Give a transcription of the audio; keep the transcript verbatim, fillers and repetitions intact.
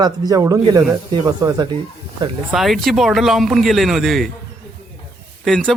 रात्रीच्या उडून गेल्या होत्या, ते बसवायसाठी चढले. साईडची बॉर्डर लावून पण गेले नव्हते त्यांचं.